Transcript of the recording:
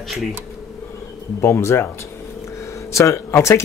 Actually bombs out. So I'll take